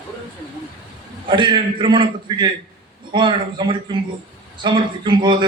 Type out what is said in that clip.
அடியேன் திருமண பத்திரிகை பகவானிடம் சமர்ப்பிக்கும் போது.